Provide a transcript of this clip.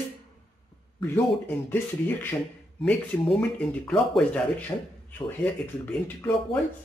Load in this reaction makes a movement in the clockwise direction, so here it will be anti-clockwise.